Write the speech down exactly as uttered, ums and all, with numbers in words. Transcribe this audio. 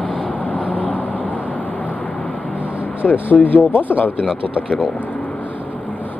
それ水上バスがあるってなっとったけど。